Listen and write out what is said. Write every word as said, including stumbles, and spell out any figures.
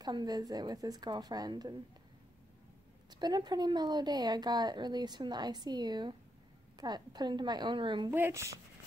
Come visit with his girlfriend, and it's been a pretty mellow day. I got released from the I C U, got put into my own room, which